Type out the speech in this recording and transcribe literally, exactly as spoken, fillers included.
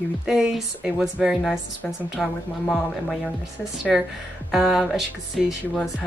Few days. It was very nice to spend some time with my mom and my younger sister. Um, as you can see, she was